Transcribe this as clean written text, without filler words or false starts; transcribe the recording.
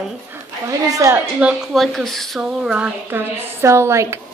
Why does that look like a Solrock that is so like